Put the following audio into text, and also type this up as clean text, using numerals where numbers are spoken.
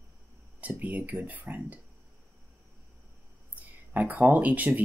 to be a good friend. I call each of